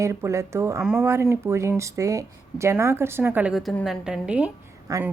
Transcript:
పూలతో అమ్మవారిని పూజిస్తే జనాకర్షణ కలుగుతుందంటండి.